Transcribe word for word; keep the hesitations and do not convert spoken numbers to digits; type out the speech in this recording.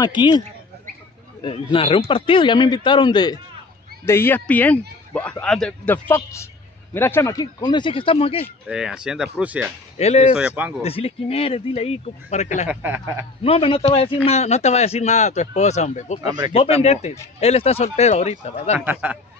Aquí eh, narré un partido, ya me invitaron de, de E S P N, de, de Fox. Mira, chama, aquí, ¿dónde decís que estamos aquí? Eh, Hacienda Prusia. Él es, Soyapango. Decirle quién eres, dile ahí, para que la... No, hombre, no te va a decir nada, no te va a decir nada a tu esposa, hombre. Vos, hombre, vos vendete. Él está soltero ahorita, ¿verdad?